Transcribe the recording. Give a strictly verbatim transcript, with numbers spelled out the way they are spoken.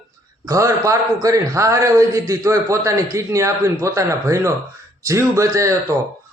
ઘર પારકું કરીને હારે વહી ગઈ હતી, તોય પોતાની કિડની આપીને પોતાના ભાઈનો જીવ બચાવ્યો હતો.